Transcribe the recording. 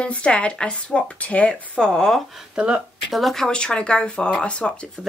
Instead, I swapped it for the look I was trying to go for. I swapped it for